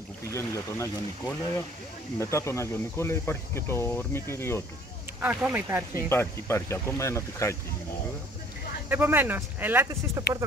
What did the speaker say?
Που πηγαίνει για τον Άγιο Νικόλαο, μετά τον Άγιο Νικόλαο υπάρχει και το ορμητήριό του. Ακόμα υπάρχει. Υπάρχει ακόμα ένα τυχάκι είναι βέβαια. Επομένως, ελάτε εσείς στο Πόρτο.